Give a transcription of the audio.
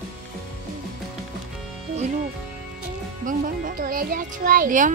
อุ้ยลูก เบิ้งเบิ้งเบิ้ง ตัวเล็กช่วย เดี๋ยว